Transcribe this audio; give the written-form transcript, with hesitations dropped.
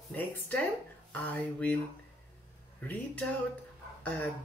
Next time I will read out a